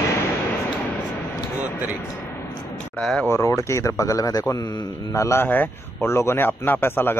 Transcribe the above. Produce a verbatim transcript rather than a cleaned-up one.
वो तेरी है। और रोड के इधर बगल में देखो नाला है और लोगों ने अपना पैसा लगा।